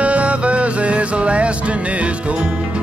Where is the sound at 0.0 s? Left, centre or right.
Right.